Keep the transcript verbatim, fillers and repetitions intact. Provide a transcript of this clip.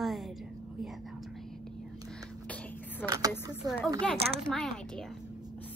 Oh yeah, that was my idea. Okay, so this is what. Oh yeah, that was my idea.